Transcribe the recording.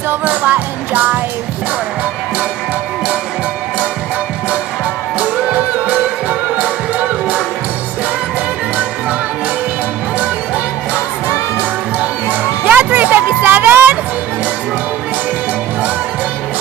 Silver Latin Jive quarter. Yeah, 357!